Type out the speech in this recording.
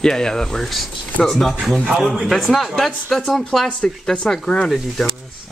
Yeah, that works. No, it's not grounded. That's not. That's on plastic. That's not grounded, you dumbass.